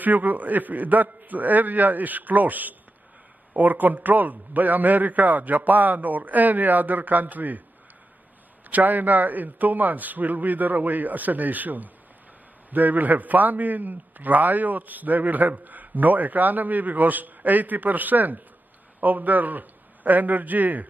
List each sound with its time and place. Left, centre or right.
0.0 s a man's voice: right
8.6 s a man's voice: right